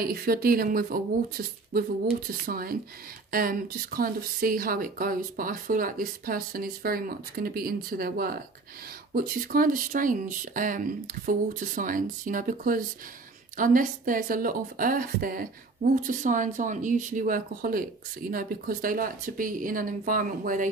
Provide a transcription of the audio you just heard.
If you're dealing with a water sign, just kind of see how it goes. But I feel like this person is very much going to be into their work, which is kind of strange for water signs, you know, because unless there's a lot of earth there, water signs aren't usually workaholics, you know, because they like to be in an environment where they